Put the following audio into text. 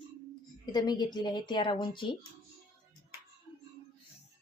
इथं मी घेतलेली आहे 13 उंची.